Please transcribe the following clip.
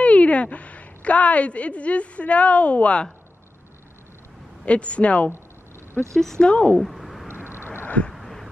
Guys, it's just snow. It's snow. It's just snow.